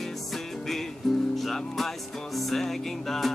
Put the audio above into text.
Receber, jamais conseguem dar.